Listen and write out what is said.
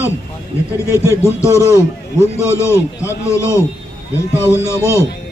ఎక్కడికైతే గుంటూరు, ఒంగోలు, కర్నూలు వెళ్తా ఉన్నామో.